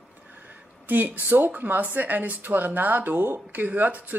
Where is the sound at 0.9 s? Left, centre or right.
Right.